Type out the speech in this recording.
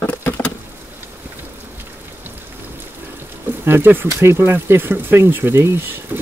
Now different people have different things with these.